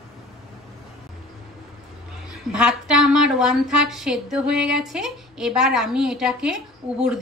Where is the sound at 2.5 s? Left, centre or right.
Centre.